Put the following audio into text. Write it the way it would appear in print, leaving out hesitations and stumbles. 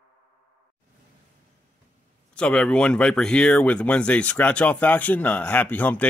What's up, everyone? Viper here with Wednesday Scratch Off Action. Happy hump day.